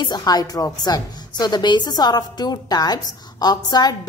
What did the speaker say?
Hydroxide. So the bases are of two types, oxide.